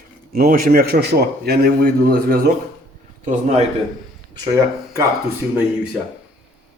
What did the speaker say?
Ну, в общем, якщо що, я не вийду на зв'язок, то знайте, що я кактусів наївся.